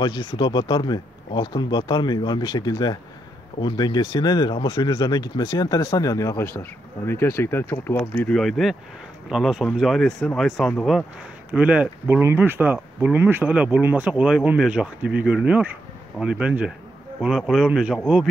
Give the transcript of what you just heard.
Ağacı suda batar mı? Altın batar mı? Yani bir şekilde onun dengesi nedir? Ama suyun üzerine gitmesi enteresan yani arkadaşlar. Yani gerçekten çok tuhaf bir rüyaydı. Allah sonumuzu hayır etsin. Ay sandığı öyle bulunmuş da öyle bulunması kolay olmayacak gibi görünüyor. Hani bence kolay olmayacak. O.